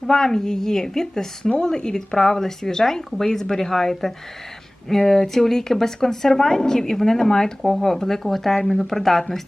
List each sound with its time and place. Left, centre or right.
0.1 s speech: centre